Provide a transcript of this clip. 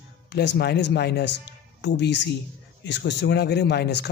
plus minus minus 2bc, इसको इससे गुणा करें माइनस का।